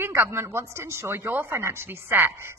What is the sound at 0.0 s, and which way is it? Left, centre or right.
A woman's voice, right.